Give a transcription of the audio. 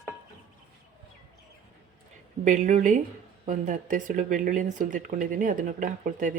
ಬೆಳ್ಳುಳ್ಳಿ ಒಂದು 10 ಎಸಳು ಬೆಳ್ಳುಳ್ಳಿನ ಸುಲಿದಿಟ್ಕೊಂಡಿದ್ದೀನಿ, ಅದನ್ನು ಕೂಡ ಹಾಕ್ಕೊಳ್ತಾ ಇದ್ದೀನಿ.